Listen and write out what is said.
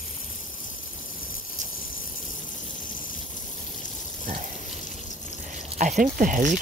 I think the hezzy